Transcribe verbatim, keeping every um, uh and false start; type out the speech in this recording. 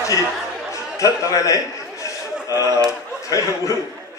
कि त तपाईँलाई छैन ऊ।